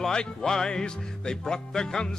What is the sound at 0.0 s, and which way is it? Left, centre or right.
Music, left.